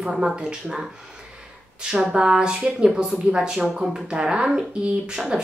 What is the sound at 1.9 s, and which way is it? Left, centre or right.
Speech, centre.